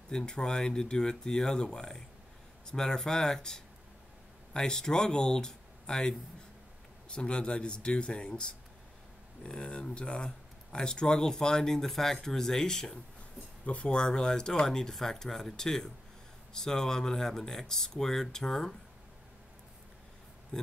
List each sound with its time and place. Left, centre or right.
0.1 s speech: centre
13.7 s speech: left; by 18.8 s centre
20.5 s speech: centre